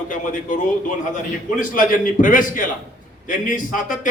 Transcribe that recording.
तालुक्यामध्ये करू. 2019ला ज्यांनी प्रवेश केला त्यांनी सातत्य.